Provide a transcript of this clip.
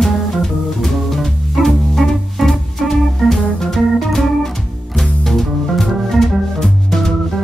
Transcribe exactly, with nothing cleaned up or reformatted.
(no speech)